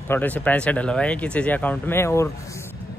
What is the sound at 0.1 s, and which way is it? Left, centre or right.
Speech, centre.